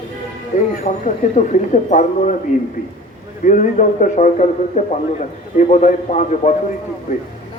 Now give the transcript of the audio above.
এই সরকারকে তো ফেলতে পারলো না বিএনপি, বিরোধী দল তো সরকার ফেলতে পারলো না, এ বোধহয় 5 বছরই টিকবে।